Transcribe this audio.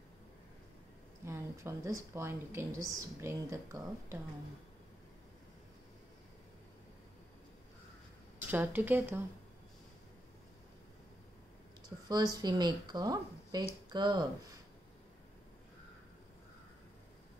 And from this point you can just bring the curve down. Draw together. So first we make a big curve.